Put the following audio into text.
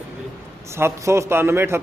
797۔